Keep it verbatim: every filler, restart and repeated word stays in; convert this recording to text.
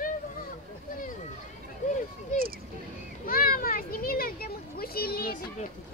Мама, сними нас, где мы гуси-лебеди.